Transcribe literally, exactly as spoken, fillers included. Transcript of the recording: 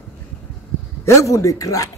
Heaven dey cry.